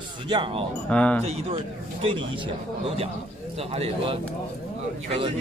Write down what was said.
实价啊，这一对最低1000，不用讲了，这还得说，哥哥。